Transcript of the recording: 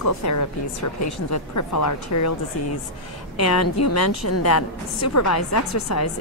Therapies for patients with peripheral arterial disease. And you mentioned that supervised exercise